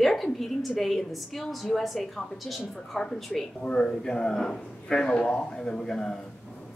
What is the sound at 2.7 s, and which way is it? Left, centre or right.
Speech, centre.